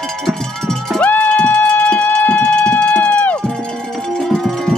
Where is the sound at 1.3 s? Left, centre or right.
Left.